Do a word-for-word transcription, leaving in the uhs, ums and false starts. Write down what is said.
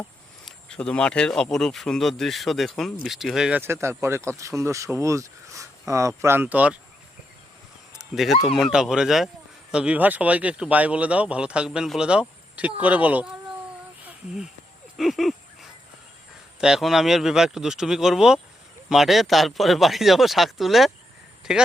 শুধু মাঠের অপরূপ সুন্দর দৃশ্য দেখুন, বৃষ্টি হয়ে গেছে, তারপরে কত সুন্দর সবুজ প্রান্তর, দেখে তো মনটা ভরে যায়। তো বিভা, সবাইকে একটু বাই বলে দাও, ভালো থাকবেন বলে দাও, ঠিক করে বলো। তো এখন আমি আর বিভা একটু দুষ্টুমি করব মাঠে, তারপরে বাড়ি যাব শাক তুলে, ঠিক আছে।